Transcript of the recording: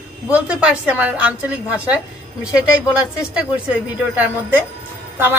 বলতে পারছি আমার আঞ্চলিক ভাষায়, আমি সেটাই বলার চেষ্টা করছি ওই ভিডিওটার মধ্যে। তো আমার।